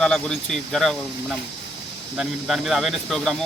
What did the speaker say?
గురించి మనం దాని మీద అవేర్నెస్ ప్రోగ్రాము.